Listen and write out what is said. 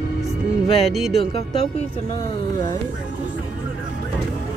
Về đi đường cao tốc ấy cho nó ấy.